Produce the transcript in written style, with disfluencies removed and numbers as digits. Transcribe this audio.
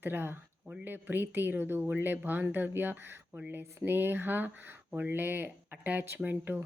ಒಳ್ಳೆ ಪ್ರೀತಿ ಇರೋದು, ಒಳ್ಳೆ ಬಾಂಧವ್ಯ, ಒಳ್ಳೆ ಸ್ನೇಹ, ಒಳ್ಳೆ ಅಟ್ಯಾಚ್ಮೆಂಟು.